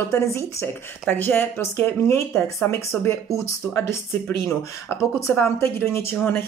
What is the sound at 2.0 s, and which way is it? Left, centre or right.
Speech, left.